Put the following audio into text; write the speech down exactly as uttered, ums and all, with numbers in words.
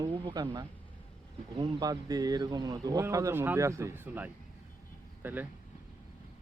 উপকার না। ঘুম বাদ দিয়ে এরকম মনে হচ্ছে অকাজের মধ্যে আছে। কিছু নাই। তাহলে।